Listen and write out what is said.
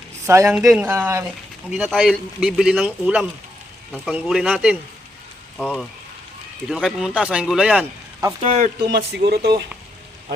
Sayang din, hindi na tayo bibili ng ulam ng panggulay natin. Oo. Dito na kayo pumunta sa aking gulayan. After 2 months siguro to,